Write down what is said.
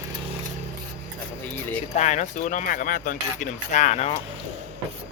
แล้วก็ไปยีเล็ก สิตายเนาะซูเนาะมากกับมาตอนกูกินน้ำซ่าเนาะ